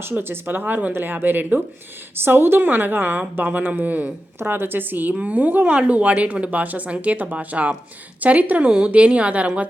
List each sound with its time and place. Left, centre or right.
0.0 s speech: right
4.4 s a woman's voice: right